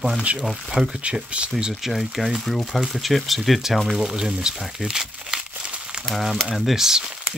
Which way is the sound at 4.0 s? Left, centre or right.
Centre.